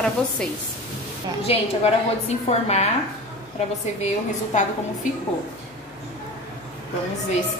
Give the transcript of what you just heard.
Pra vocês. Gente, agora eu vou desenformar pra você ver o resultado como ficou. Vamos ver se